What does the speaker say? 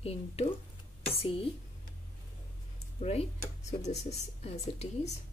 into C, right? So this is as it is.